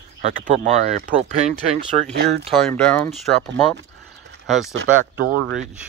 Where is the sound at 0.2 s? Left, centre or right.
Right.